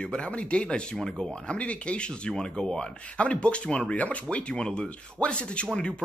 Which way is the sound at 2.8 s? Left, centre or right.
Left.